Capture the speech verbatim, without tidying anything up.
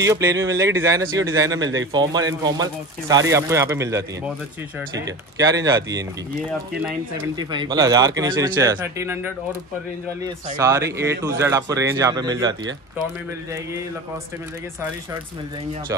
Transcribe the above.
चाहिए प्लेन में मिल जाएगी, डिजाइनर चाहिए डिजाइनर मिल जाएगी, फॉर्मल इनफॉर्मल सारी आपको यहाँ पे मिल जाती है। बहुत अच्छी शर्ट। ठीक है, क्या रेंज आती है इनकी? ये आपकी nine seventy five, मतलब हजार के नीचे नीचे है। थर्टीन हंड्रेड और ऊपर रेंज वाली है। सारी ए टू जेड आपको रेंज यहाँ पे मिल जाती है। टॉमी मिल जाएगी, लकोस्टे मिल जाएगी, सारी शर्ट्स मिल जाएंगी।